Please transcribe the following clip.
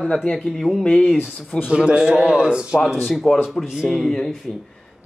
Ainda tem aquele um mês funcionando só 4, 5 horas por dia, enfim.